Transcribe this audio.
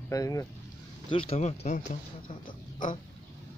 Ben şimdi. Dur tamam. Al.